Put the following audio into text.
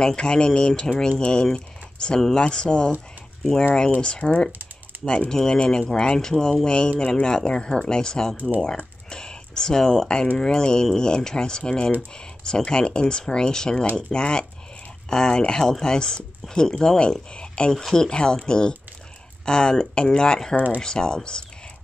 I kind of need to regain some muscle where I was hurt, but do it in a gradual way that I'm not going to hurt myself more. So I'd really be interested in some kind of inspiration like that to help us keep going and keep healthy and not hurt ourselves.